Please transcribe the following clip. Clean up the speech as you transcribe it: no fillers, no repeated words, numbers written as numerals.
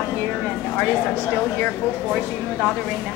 Here, and the artists are still here full force, even with all the rain.